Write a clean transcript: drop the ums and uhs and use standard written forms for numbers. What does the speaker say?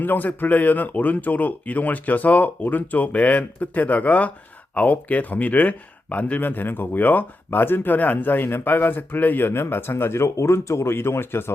검정색 플레이어는 오른쪽으로 이동을 시켜서 오른쪽 맨 끝에다가 9개의 더미를 만들면 되는 거고요. 맞은편에 앉아있는 빨간색 플레이어는 마찬가지로 오른쪽으로 이동을 시켜서